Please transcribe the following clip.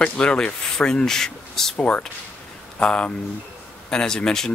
Quite literally a fringe sport. And as you mentioned,